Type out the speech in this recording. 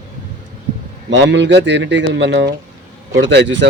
మామూలుగా తేనెటీగలు మనం కొడతాయి చూసా.